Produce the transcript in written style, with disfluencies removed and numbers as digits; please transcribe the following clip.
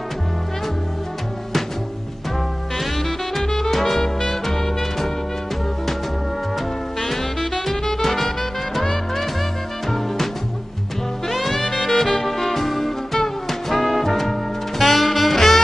(no speech)